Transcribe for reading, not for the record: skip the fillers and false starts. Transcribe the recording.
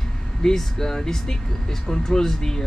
This stick is controls the